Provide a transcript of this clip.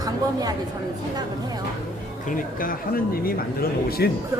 광범위하게 저는 생각을 해요. 그러니까 하느님이 만들어 놓으신.